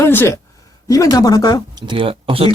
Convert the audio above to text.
씨, 이벤트 한번 할까요? 어떻게?